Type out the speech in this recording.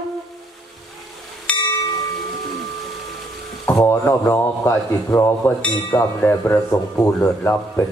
ขอนอบน้อมกายจิตพร้อมวจีกรรมแด่พระสงฆ์ผู้เลิศล้ำเป็น